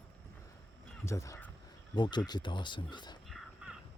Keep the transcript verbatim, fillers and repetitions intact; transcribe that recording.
이제 목적지 다 왔습니다.